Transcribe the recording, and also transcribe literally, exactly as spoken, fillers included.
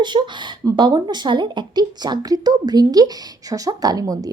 বাউন্ন সালের একটি জাগৃত ভৃঙ্গি শ্মশান কালী মন্দির।